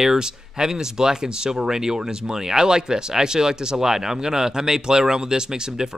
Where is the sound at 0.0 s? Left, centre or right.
Centre.